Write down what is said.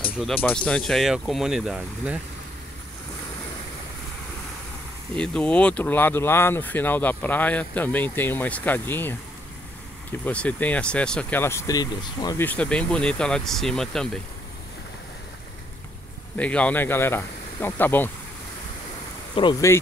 Ajuda bastante aí a comunidade, né? E do outro lado, lá no final da praia, também tem uma escadinha que você tem acesso àquelas trilhas. Uma vista bem bonita lá de cima também. Legal, né, galera? Então tá bom. Aproveite.